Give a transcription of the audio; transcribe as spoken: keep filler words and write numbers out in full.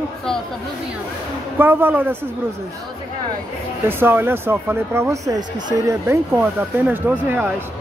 Só, só blusinha. Qual é o valor dessas blusas? doze reais. Pessoal, olha só, falei pra vocês que seria bem em conta, apenas doze reais.